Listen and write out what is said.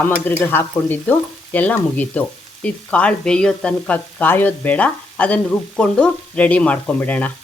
ಸಾಮಗ್ರಿಗಳು ಹಾಕ್ಕೊಂಡಿದ್ದು ಎಲ್ಲ ಮುಗೀತು. ಇದು ಕಾಳು ಬೇಯೋ ತನಕ ಕಾಯೋದು ಬೇಡ, ಅದನ್ನು ರುಬ್ಕೊಂಡು ರೆಡಿ ಮಾಡ್ಕೊಂಬಿಡೋಣ.